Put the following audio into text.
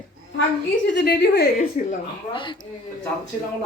ভাগ্যিস যে রেডি হয়ে গেছিলাম। আমরা যাচ্ছিলাম।